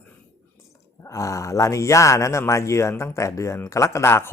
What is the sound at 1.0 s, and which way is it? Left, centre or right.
A man's voice, left.